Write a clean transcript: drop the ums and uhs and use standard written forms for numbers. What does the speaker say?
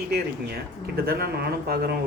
இருக்கீங்க. கிட்டத்தட்ட நானும் பார்க்குறேன்.